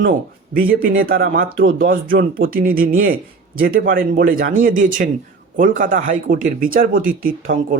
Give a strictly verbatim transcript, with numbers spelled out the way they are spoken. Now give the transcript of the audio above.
BJP নেতারা মাত্র দশজন প্রতিনিধি নিয়ে যেতে পারেন বলে জানিয়ে দিয়েছেন কলকাতা হাইকোর্টের বিচারপতি তীর্থঙ্কর।